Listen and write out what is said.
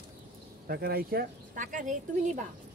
টাকা রাইখা টাকা রে তুমি নিবা।